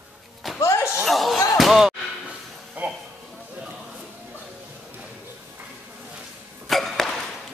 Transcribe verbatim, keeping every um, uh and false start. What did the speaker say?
Push. Oh. Come on.